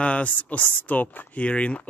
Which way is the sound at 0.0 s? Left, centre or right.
Left.